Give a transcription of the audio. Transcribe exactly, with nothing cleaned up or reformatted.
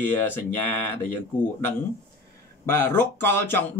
សញ្ញាដែលយើងគួរដឹង។ បាទ រកកលចង់